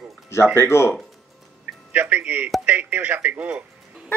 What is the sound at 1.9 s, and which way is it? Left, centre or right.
Speech, right.